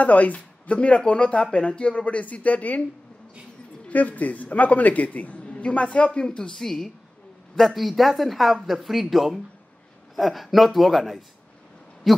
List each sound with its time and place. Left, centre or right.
0.0 s speech: left
3.9 s a man's voice: left
6.2 s speech: centre
12.1 s owl: centre